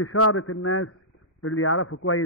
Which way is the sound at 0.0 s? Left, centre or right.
Left.